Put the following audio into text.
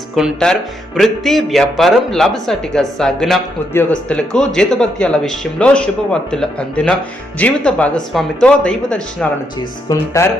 చేసుకుంటారు. వృత్తి వ్యాపారం లాభసాటిగా సాగున. ఉద్యోగస్తులకు జీతభత్యాల విషయంలో శుభవార్తలు అందిన. జీవిత భాగస్వామితో దైవ దర్శనాలను చేసుకుంటారు.